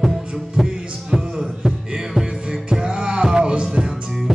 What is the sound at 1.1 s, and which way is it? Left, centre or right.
Music, centre.